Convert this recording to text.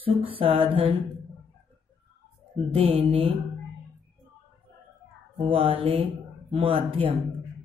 सुख साधन देने वाले माध्यम।